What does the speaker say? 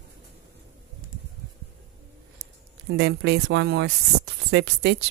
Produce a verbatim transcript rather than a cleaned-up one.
And then place one more slip stitch.